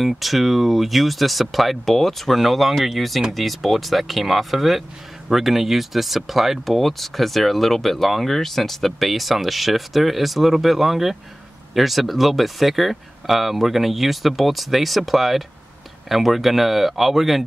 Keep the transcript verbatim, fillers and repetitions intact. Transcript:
To use the supplied bolts. We're no longer using these bolts that came off of it. We're gonna use the supplied bolts because they're a little bit longer, since the base on the shifter is a little bit longer. There's a little bit thicker. Um, we're gonna use the bolts they supplied, and we're gonna, all we're gonna